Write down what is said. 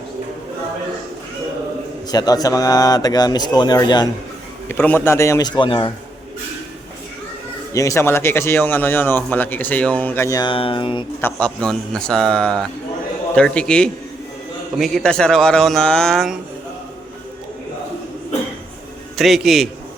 Shout out sa mga taga Miss Corner dyan. I-promote natin yung Miss Corner. Yung isa malaki kasi yung ano nyo, no? Malaki kasi yung kanyang top up nun. Nasa 30K. Kumikita siya araw-araw ng 3K.